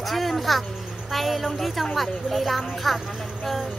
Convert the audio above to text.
ชื่นค่ะ ไปลงที่จังหวัดบุรีรัมย์ค่ะ